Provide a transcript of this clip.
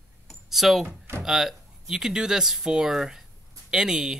So you can do this for any